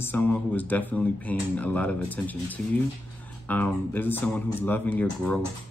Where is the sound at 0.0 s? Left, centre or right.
Centre.